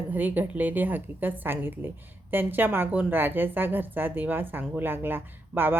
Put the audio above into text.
घरी घडलेली हकीकत सांगितली. त्यांच्या मागून राजाच्या घरचा दिवा सांगू लागला, बाबा.